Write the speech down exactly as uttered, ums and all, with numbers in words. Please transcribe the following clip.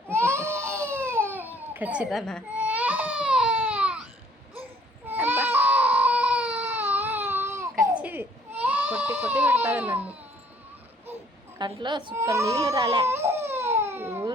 ఖచ్చితనా? అబ్బా, కచ్చిది కొట్టి కొట్టి పెడతాది నన్ను. కంట్లో సుక్క నీళ్ళు రాలే.